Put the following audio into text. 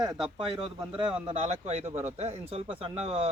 ದಪ್ಪ ಇರೋದು ಬಂದರೆ ಒಂದು 4-5 ಬರುತ್ತೆ. ಇನ್ನು ಸ್ವಲ್ಪ ಸಣ್ಣ.